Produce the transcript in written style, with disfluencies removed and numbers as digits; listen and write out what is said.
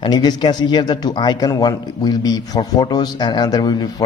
And you guys can see here the two icon, one will be for photos and another will be for